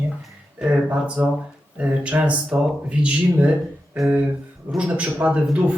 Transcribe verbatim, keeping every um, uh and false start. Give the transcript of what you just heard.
Bardzo często widzimy różne przykłady wdów.